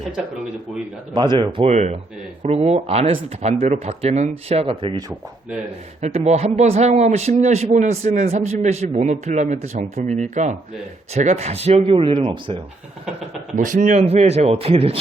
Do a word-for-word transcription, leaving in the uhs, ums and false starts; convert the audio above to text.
살짝 그런 게 좀 보이긴 하더라고요. 맞아요, 보여요. 네. 그리고 안에서 반대로 밖에는 시야가 되게 좋고. 네. 일단 뭐 한 번 사용하면 십 년, 십오 년 쓰는 삼십 메쉬 모노필라멘트 정품이니까 네. 제가 다시 여기 올 일은 없어요. 뭐 십 년 후에 제가 어떻게 될지.